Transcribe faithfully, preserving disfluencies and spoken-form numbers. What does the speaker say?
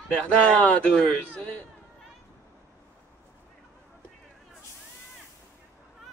네, 하나, 둘, 셋.